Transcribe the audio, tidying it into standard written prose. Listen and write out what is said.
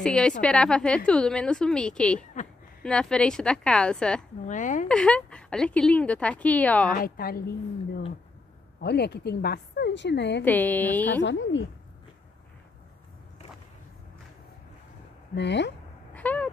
Sim, eu esperava ver tudo, menos o Mickey na frente da casa. Não é? Olha que lindo, tá aqui, ó. Ai, tá lindo. Olha, aqui tem bastante neve. Tem. Nas casas, olha ali. Né?